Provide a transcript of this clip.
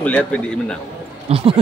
Melihat PDI menang.